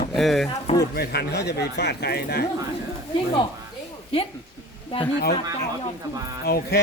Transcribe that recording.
เออ พูดไม่ทันเขาจะไปฟาดใครได้ จริงบอกคิดยายนี่ฟาดเจ้ายอด เอาแค่